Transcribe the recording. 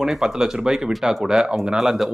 10 லட்ச ரூபாய்க்கு விட்டா கூட அவங்களால அந்த